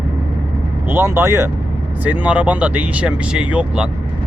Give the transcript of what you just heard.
Ulan dayı, senin arabanda değişen bir şey yok lan.